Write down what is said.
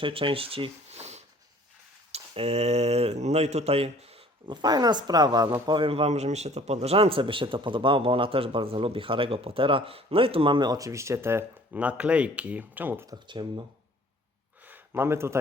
Części. No i tutaj no fajna sprawa, no powiem Wam, że mi się to podoba, Żance by się to podobało, bo ona też bardzo lubi Harry'ego Pottera. No i tu mamy oczywiście te naklejki. Czemu tu tak ciemno? Mamy tutaj